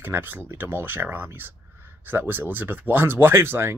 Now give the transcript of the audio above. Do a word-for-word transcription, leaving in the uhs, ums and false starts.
Can absolutely demolish our armies. So that was Elizabeth One's way of saying.